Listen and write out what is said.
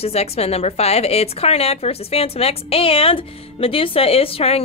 Is X-Men number 5. It's Karnak versus Fantomex, and Medusa is trying